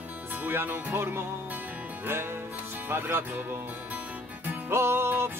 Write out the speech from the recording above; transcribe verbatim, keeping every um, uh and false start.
Z bujaną formą, lecz kwadratową. Po